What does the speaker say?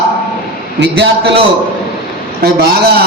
విద్యార్థులు బాగా.